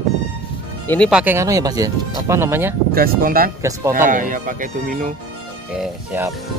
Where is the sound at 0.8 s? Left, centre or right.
Centre.